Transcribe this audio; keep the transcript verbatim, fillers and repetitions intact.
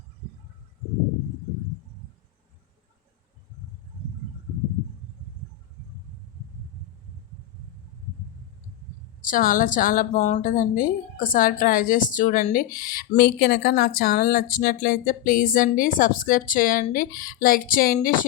చాలా చాలా బాగుంటుందండి. ఒకసారి ట్రై చేసి చూడండి. మీకు కనుక నా ఛానల్ నచ్చినట్లయితే ప్లీజ్ అండి సబ్స్క్రైబ్ చేయండి, లైక్ చేయండి.